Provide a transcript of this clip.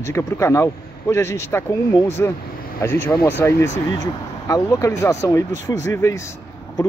Dica para o canal. Hoje a gente está com um Monza. A gente vai mostrar aí nesse vídeo a localização aí dos fusíveis para o